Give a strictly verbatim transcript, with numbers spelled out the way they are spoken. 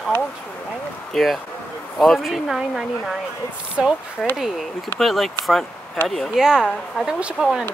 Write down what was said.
Olive tree, right? Yeah. Olive tree. seventy-nine ninety-nine. It's so pretty. We could put it like front patio. Yeah, I think we should put one in the